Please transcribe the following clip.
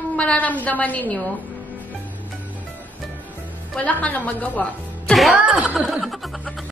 Mararamdaman ninyo, wala ka na magawa. Wow!